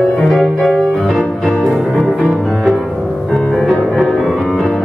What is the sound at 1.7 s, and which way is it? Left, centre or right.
Music, centre.